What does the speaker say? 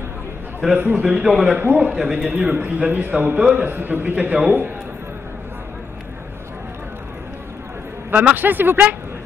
C'est la souche de Leader de la Cour qui avait gagné le prix Laniste à Auteuil ainsi que le prix Cacao. On va marcher s'il vous plaît.